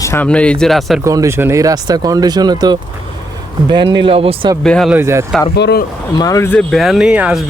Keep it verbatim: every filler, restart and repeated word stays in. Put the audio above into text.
সামনে এই যে রাস্তার কন্ডিশন, এই রাস্তার কন্ডিশনে তো ভ্যান নিলে অবস্থা বেহাল হয়ে যায়। তারপরও মানুষ যে ভ্যানই আসবে।